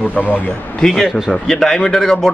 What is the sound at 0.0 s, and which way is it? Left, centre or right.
Speech, left.